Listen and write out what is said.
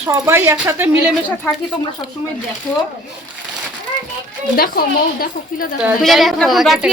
সবাই একসাথে মিলেমিশে থাকি, তোমরা সবসময় দেখো। দেখো মৌ, দেখো খুলে দেখো। খুলে দেখো। এখন রাখি।